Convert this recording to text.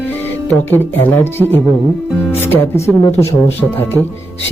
ত্বকের অ্যালার্জি এবং স্ক্যাবিসের মতো সমস্যা থাকে।